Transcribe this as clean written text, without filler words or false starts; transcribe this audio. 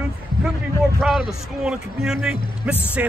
Couldn't be more proud of a school and a community. Mrs.